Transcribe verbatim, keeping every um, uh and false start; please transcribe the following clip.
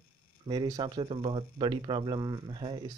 मेरे हिसाब से तो बहुत बड़ी प्रॉब्लम है इस।